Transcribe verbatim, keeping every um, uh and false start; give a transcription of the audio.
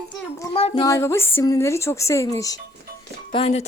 Bunlar Noel Baba simlileri çok sevmiş. Ben de.